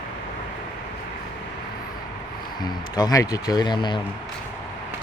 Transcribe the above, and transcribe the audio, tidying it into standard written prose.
เขาให้เฉยๆนะแมว